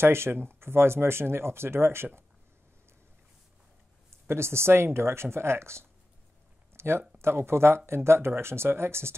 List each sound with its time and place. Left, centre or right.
0.0 s speech: right
4.3 s speech: right
6.7 s a sound: right
7.2 s speech: right